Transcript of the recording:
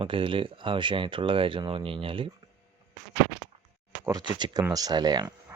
നമുക്കിതിൽ ആവശ്യമായിട്ടുള്ള കാര്യം എന്ന് പറഞ്ഞു കഴിഞ്ഞാൽ കുറച്ച് ചിക്കൻ മസാലയാണ്.